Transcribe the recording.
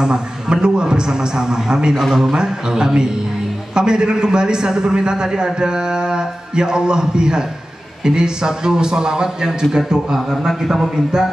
Menua bersama-sama. Amin Allahumma amin. Kami hadirkan kembali satu permintaan tadi, ada Ya Allah Biha. Ini satu sholawat yang juga doa, karena kita meminta.